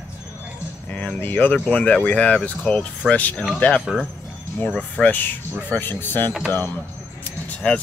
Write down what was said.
And the other blend that we have is called Fresh and Dapper. More of a fresh, refreshing scent. It has